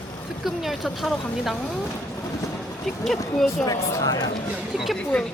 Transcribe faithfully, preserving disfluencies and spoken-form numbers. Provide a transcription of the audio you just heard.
특급 열차 타러 갑니다. 티켓 보여줘요. 티켓 보여.